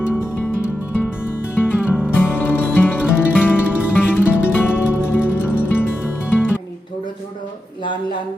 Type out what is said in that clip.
आणि थोडं थोडं लहान लहान.